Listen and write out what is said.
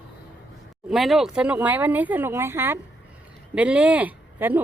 สนุกไหมลูก สนุกไหมวันนี้สนุกไหมครับ เบลเล่สนุก